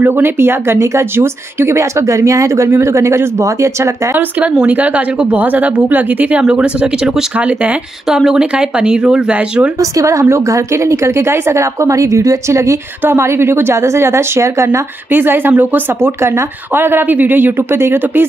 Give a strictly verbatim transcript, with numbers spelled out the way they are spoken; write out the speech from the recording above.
लोगों ने पिया गन्ने का जूस, क्योंकि भाई आजकल गर्मियां हैं तो गर्मियों में तो गन्ने का जूस बहुत ही अच्छा लगता है। और उसके बाद मोनिका और काजल को बहुत ज्यादा भूख लगी थी, फिर हम लोगों ने सोचा कि चलो कुछ खा लेते हैं, तो हम लोगों ने खाए पनीर role, veg roll. उसके बाद हम लोग घर के लिए निकल के। गाइस अगर आपको हमारी वीडियो अच्छी लगी तो हमारी वीडियो को ज़्यादा से ज़्यादा शेयर करना प्लीज़ गाइस, हम लोग को सपोर्ट करना। और अगर आप ये वीडियो यूट्यूब पर देख रहे हो तो प्लीज़।